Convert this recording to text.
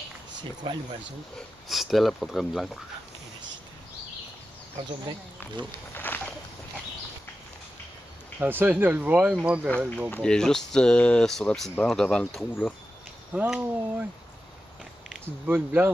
C'est quoi l'oiseau? C'était la poitrine blanche. Bonne journée. J'essaie de le voir, moi, ben, je le vois pas. Il est juste sur la petite branche devant le trou, là. Ah ouais. Petite boule blanche.